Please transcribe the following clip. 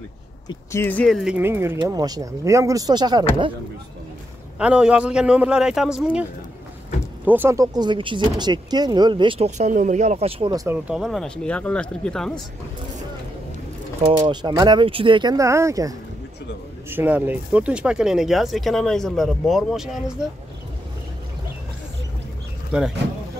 250 ming yurgan mashinamiz. Bu ham Guliston shaharidan, ha? Ana yozilgan nomerlarni aytamiz bunga. 99 372 05 90 nomerga aloqa chiqaverasizlar, o'rtoqlar. Mana shuni yaqinlashtirib ketamiz. Xo'sh, mana bu uchida ekanda, ha aka? Uchida bor. Tushunarli. 4-поколение gaz, ekonomizerlari bor mashinamizda. Mana.